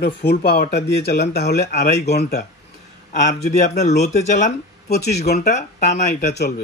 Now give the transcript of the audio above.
ফুল পাওয়ারটা দিয়ে চালান তাহলে 2.5 ঘন্টা, আর যদি আপনার লোতে চালান 25 ঘন্টা টানা এটা চলবে।